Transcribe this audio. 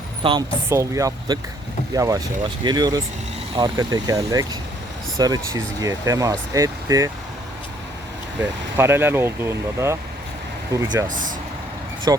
Tam sol yaptık. Yavaş yavaş geliyoruz. Arka tekerlek sarı çizgiye temas etti ve paralel olduğunda da duracağız. Çok